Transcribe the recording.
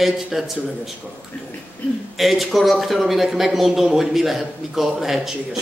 Egy tetszőleges karakter. Egy karakter, aminek megmondom, hogy mik a lehetséges.